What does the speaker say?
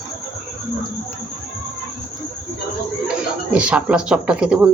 এই শাপলার চপটা খেতে।